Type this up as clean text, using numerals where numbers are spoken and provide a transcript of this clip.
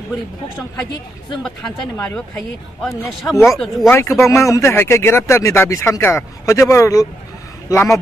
Bwrwi bukhuk song phaidi, chwngbo thansani mario khaiwi o nesha mukto. Wai kwbangma omtwi hai khe greptar ni dabi sankha, hoito bo lama.